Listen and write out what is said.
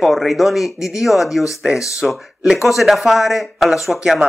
Porre i doni di Dio a Dio stesso, le cose da fare alla sua chiamata.